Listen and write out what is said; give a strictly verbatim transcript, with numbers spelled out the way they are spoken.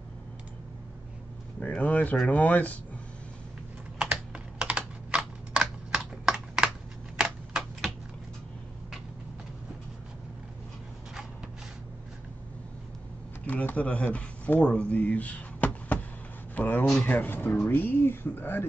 Very nice, very nice. Dude, I thought I had four of these, but I only have three? That